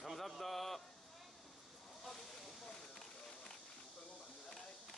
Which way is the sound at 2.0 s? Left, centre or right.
Centre.